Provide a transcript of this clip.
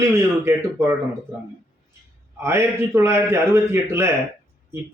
உயர்வு கேட்டு போராட்டம் நடத்துகிறாங்க. 1968இல்.